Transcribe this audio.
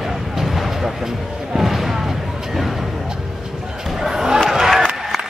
Got them.